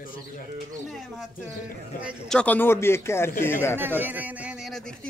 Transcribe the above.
Nem, hát Csak a Norbiék kertjébe. Nem, én eddig.